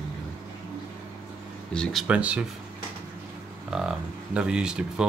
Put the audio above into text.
Is expensive. Never used it before.